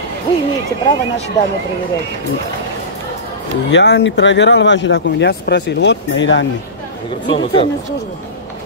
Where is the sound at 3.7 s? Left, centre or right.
Left.